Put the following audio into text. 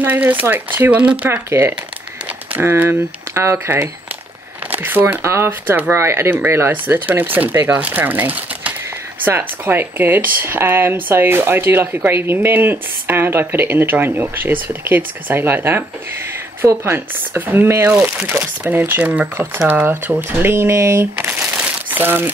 No, there's like two on the packet. Okay. Before and after, right, I didn't realise. So they're 20% bigger, apparently. So that's quite good. So I do like a gravy mince and I put it in the giant Yorkshires for the kids because they like that. 4 pints of milk. We've got spinach and ricotta tortellini. Some